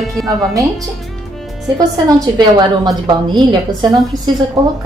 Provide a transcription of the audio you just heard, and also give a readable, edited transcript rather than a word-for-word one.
Aqui novamente. Se você não tiver o aroma de baunilha, você não precisa colocar.